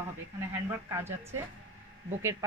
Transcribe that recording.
হবে। এখানে হ্যান্ডওয়ার্ক কাজ আছে, বুকের।